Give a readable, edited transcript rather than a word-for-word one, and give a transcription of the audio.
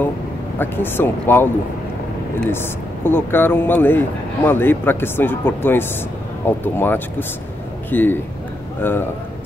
Aqui em São Paulo, eles colocaram uma lei para questões de portões automáticos que